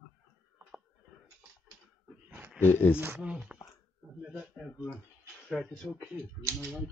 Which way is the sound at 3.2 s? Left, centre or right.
Centre.